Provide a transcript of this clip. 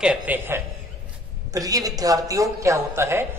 कहते हैं। प्रिय विद्यार्थियों, क्या होता है?